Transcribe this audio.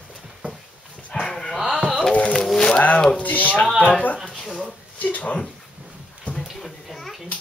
Oh, wow. Oh, wow. Jees shen, Baba? Jee t'ayn?